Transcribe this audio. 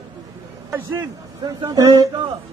Et.